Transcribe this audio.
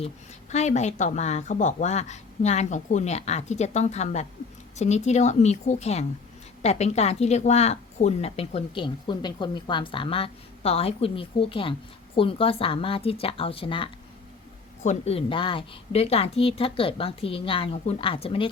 ไพ่ใบต่อมาเขาบอกว่างานของคุณเนี่ยอาจที่จะต้องทำแบบชนิดที่เรียกว่ามีคู่แข่ง แต่เป็นการที่เรียกว่าคุณเป็นคนเก่ง คุณเป็นคนมีความสามารถต่อให้คุณมีคู่แข่ง คุณก็สามารถที่จะเอาชนะ คนอื่นได้ โดยการที่ถ้าเกิดบางทีงานของคุณอาจจะไม่ได้